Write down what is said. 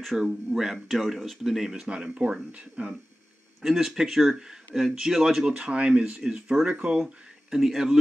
Tetrarhabdotos, but the name is not important. In this picture, geological time is vertical, and the